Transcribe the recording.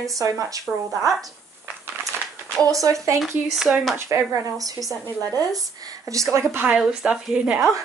So much for all that. Also, thank you so much for everyone else who sent me letters. I've just got like a pile of stuff here now.